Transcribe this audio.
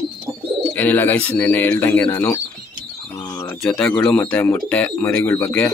ಏನಿಲ್ಲ ಗೈಸ್, ನಿನ್ನೆ ಹೇಳ್ದಂಗೆ ನಾನು ಜೊತೆಗಳು ಮತ್ತು ಮೊಟ್ಟೆ ಮರಿಗಳ ಬಗ್ಗೆ.